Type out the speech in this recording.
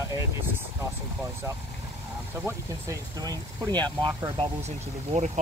AirDiscs nice and close up. So what you can see it's doing, it's putting out micro bubbles into the water